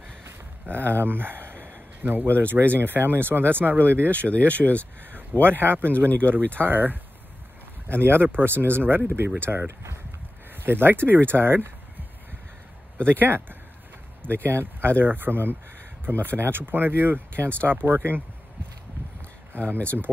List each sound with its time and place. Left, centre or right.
0.2 s a sound: right
2.0 s speech: right
4.3 s speech: left
5.4 s speech: right
6.0 s speech: left
6.3 s speech: right
12.9 s speech: left
13.2 s speech: right
19.5 s speech: right